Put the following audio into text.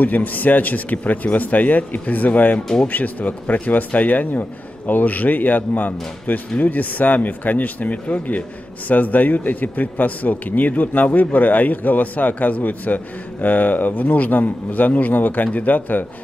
Будем всячески противостоять и призываем общество к противостоянию лжи и обману. То есть люди сами в конечном итоге создают эти предпосылки, не идут на выборы, а их голоса оказываются за нужного кандидата.